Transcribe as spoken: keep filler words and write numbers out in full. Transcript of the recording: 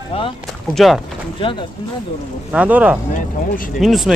Ҳуҷҷат? Ҳуҷҷат надора. Надора? Не, тамом шуда. Минус.